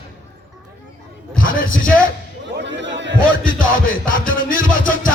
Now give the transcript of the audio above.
ধানের শীষে ভোট দিতে হবে, তার জন্য নির্বাচন।